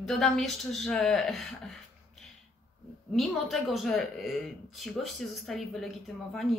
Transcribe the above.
Dodam jeszcze, że mimo tego, że ci goście zostali wylegitymowani